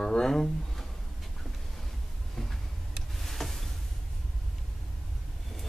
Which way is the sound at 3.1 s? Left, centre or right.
Centre.